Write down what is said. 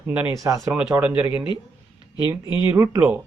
ఉందని శాస్త్రంలో చూడడం జరిగింది. ఈ రూట్లో